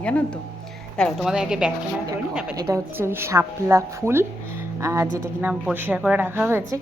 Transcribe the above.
জানো তো। দাঁড়াও তোমাদের আগে ব্যাক ক্যামেরা করে নিই, তারপর। এটা হচ্ছে ওই শাপলা ফুল, যেটা কিনা পরিষ্কার করে রাখা হয়েছে।